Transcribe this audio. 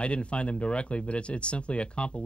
I didn't find them directly, but it's simply a compilation.